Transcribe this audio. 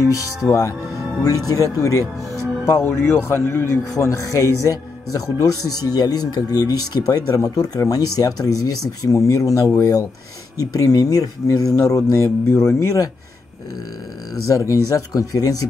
Вещества. В литературе Пауль Йохан Людвиг фон Хейзе за художественный идеализм как лирический поэт, драматург, романист и автор известных всему миру новелл. И премия мира Международное бюро мира за организацию конференции.